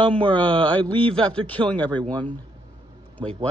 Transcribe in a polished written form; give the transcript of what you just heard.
Where I leave after killing everyone. Wait, what?